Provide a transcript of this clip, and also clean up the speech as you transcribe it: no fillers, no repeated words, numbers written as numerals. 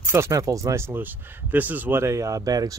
Dust manifold is nice and loose. This is what a bad exhaust.